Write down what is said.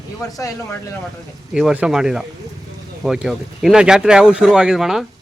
ಈ ವರ್ಷ ಎಲ್ಲೂ ಮಾಡಲಿಲ್ಲ ಮಟ್ರಿಗೆ. ಈ ವರ್ಷ ಮಾಡಿಲ್ಲ. ಓಕೆ. ಇನ್ನು ಜಾತ್ರೆ ಯಾವ ಶುರು ಆಗಿದೆ ಅಣ್ಣ?